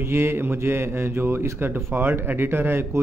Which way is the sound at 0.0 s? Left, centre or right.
Right.